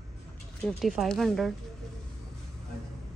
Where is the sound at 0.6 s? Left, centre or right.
Centre.